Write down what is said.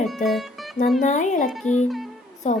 ചേർത്ത് നന്നായി ഇളക്കി.